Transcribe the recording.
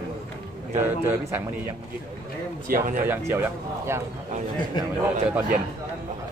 เจอพี่แสงมณียังเมื่อกี้ เจียว เจอยังเจียวยัง ยัง ยังไม่เจอตอนเย็น